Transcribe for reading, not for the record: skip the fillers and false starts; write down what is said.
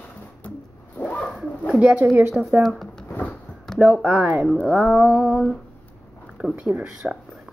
Could you actually hear stuff now? Nope, I'm alone. Computer silent.